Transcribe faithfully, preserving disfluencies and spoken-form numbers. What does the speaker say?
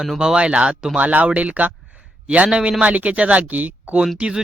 अनुभवायला तुम्हाला आवडेल का? या नवीन मालिकेच्या जागी कोणती जुनी?